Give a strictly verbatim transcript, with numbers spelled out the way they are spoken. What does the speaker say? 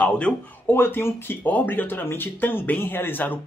Ou eu tenho que obrigatoriamente também realizar o